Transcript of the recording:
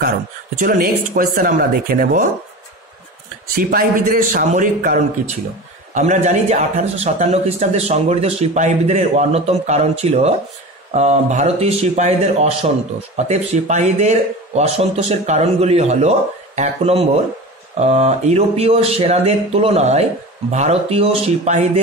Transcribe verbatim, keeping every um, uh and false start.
কারণ। তো চলো নেক্সট কোয়েশ্চেন আমরা দেখে নেব, সিপাহী বিদ্রোহের সামরিক কারণ কি ছিল? আমরা জানি যে আঠারোশো সাতান্ন খ্রিস্টাব্দে সংগঠিত সিপাহী বিদ্রোহের অন্যতম কারণ ছিল ভারতীয় সিপাহীদের অসন্তোষ। অতএব সিপাহীদের অসন্তোষের কারণগুলি হলো, এক নম্বর, ইউরোপীয় সেনাদের তুলনায় ভারতীয় সিপাহীদের।